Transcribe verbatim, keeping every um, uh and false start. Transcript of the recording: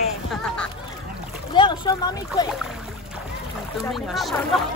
Leo, show mommy quick. Tụi mình nhỏ.